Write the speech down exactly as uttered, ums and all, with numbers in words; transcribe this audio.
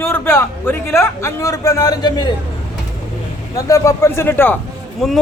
അഞ്ഞൂറ് റുപ്യ ഒരു കിലോ, അഞ്ഞൂറ് റുപ്യ നാടൻ ചെമ്മീൻ. നല്ല പപ്പൻസിന് കേട്ടോ. മുന്നൂറ്.